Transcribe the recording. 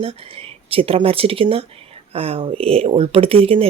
ചിത്രം വരച്ചിരിക്കുന്ന, ഉൾപ്പെടുത്തിയിരിക്കുന്ന.